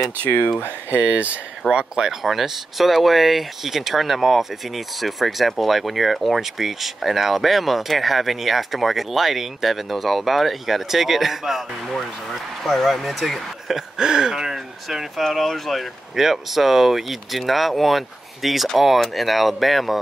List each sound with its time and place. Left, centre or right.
0.8 s speech: right
1.7 s speech: centre
2.2 s speech: centre
13.7 s speech: centre